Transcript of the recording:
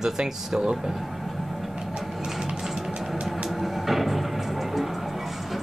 The thing's still open.